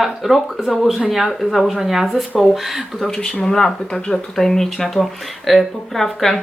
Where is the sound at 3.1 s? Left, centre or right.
Centre.